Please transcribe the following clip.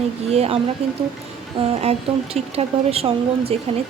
গিয়ে আমরা কিন্তু একদম ঠিকঠাকভাবে সঙ্গম যেখানে।